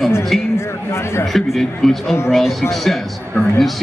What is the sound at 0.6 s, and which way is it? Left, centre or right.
Speech, left.